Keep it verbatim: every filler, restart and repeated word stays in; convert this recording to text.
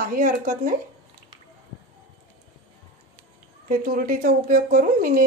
काही हरकत नाही. हे तुरटीचा उपयोग करून मी.